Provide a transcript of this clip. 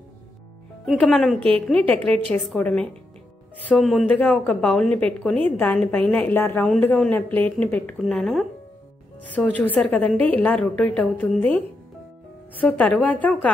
ఇంకా మనం కేక్ని డెకరేట్ చేసుకోవడమే. సో ముందుగా ఒక బౌల్ని పెట్టుకొని దానిపైన ఇలా రౌండ్గా ఉన్న ప్లేట్ని పెట్టుకున్నాను. సో చూసారు కదండి, ఇలా రొటేట్ అవుతుంది. సో తరువాత ఒక